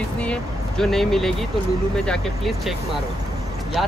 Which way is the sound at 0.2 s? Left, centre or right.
Centre.